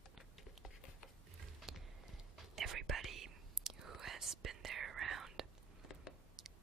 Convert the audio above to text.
Everybody who has been there around.